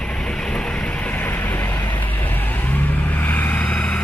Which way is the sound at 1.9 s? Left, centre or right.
Left.